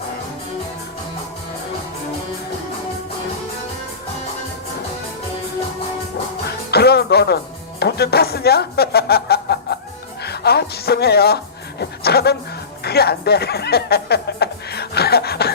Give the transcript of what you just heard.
그럼 너는 돈 좀 탔으냐? 아, 죄송해요. 저는 그게 안 돼.